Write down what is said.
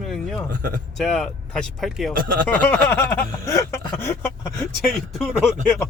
면요, 제가 다시 팔게요. 제 유튜브로 오세요.